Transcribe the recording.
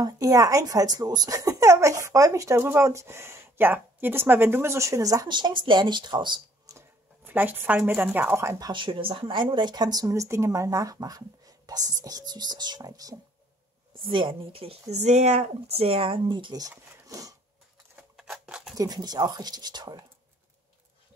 Eher einfallslos. Aber ich freue mich darüber und ja, jedes Mal, wenn du mir so schöne Sachen schenkst, lerne ich draus. Vielleicht fallen mir dann ja auch ein paar schöne Sachen ein oder ich kann zumindest Dinge mal nachmachen. Das ist echt süß, das Schweinchen. Sehr niedlich. Sehr, sehr niedlich. Den finde ich auch richtig toll.